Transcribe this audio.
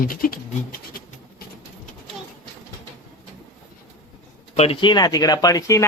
पडशी ना तिकडं, पडशी ना.